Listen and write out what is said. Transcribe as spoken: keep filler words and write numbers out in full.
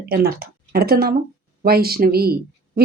എന്നർത്ഥം. അടുത്ത നാമം വൈഷ്ണവി.